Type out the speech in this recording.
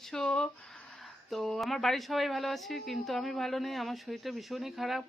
তো আমার বাড়ির সবাই ভালো আছে, কিন্তু আমি ভালো নেই। আমার শরীরটা ভীষণই খারাপ।